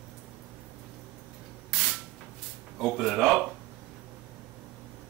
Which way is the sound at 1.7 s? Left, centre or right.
Centre.